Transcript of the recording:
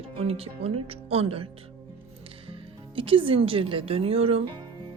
12, 13, 14. 2 zincirle dönüyorum.